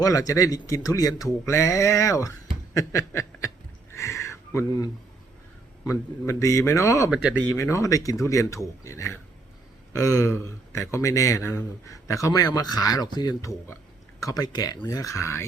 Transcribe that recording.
เราจะได้กินทุเรียนถูกแล้ว มันดีไหมเนาะมันจะดีไหมเนาะได้กินทุเรียนถูกเนี่ยนะฮะ เออ แต่ก็ไม่แน่นะ แต่เขาไม่เอามาขายหรอกทุเรียนถูกอ่ะเขาไปแกะเนื้อขาย